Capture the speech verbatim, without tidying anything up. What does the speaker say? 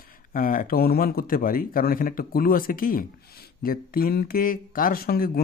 একটা অনুমান করতে পারি, কারণ এখানে একটা ক্লু আছে কি যে তিনকে কার সঙ্গে গুণ।